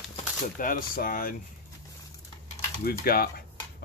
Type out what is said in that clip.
Set that aside. We've got